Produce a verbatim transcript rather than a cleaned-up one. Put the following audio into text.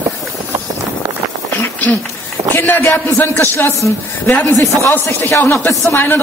Kindergärten sind geschlossen, werden sie voraussichtlich auch noch bis zum einunddreißigsten.